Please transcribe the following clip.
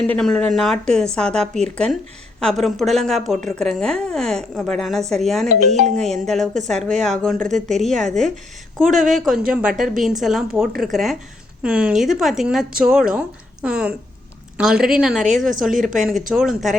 நம்மளோட நாட்டு சாதா பீர்க்கன், அப்புறம் புடலங்காய் போட்டிருக்கிறேங்க. பட் ஆனால் சரியான வெயிலுங்க, எந்த அளவுக்கு சர்வே ஆகுன்றது தெரியாது. கூடவே கொஞ்சம் பட்டர் பீன்ஸ் எல்லாம் போட்டிருக்கிறேன். இது பார்த்திங்கன்னா சோளம். ஆல்ரெடி நான் நிறைய சொல்லியிருப்பேன், எனக்கு சோளம் தர.